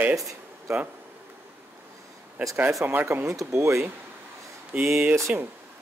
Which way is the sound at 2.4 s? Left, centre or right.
Right.